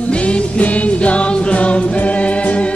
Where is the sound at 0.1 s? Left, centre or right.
Left.